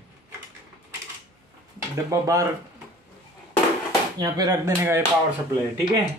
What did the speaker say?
डब्बा बाहर यहाँ पे रख देने का, ये पावर सप्लाई, ठीक है।